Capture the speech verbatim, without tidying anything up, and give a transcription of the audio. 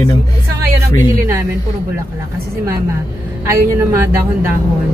Ng So ngayon, ang free. Binili namin, puro bulaklak. Kasi si Mama, ayaw niya ng mga dahon-dahon.